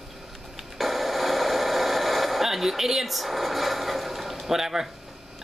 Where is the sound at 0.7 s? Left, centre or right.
Centre.